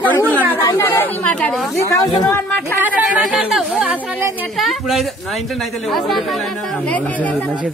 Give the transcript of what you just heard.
ఇప్పుడైతే నా ఇంట్లో అయితే లేవు.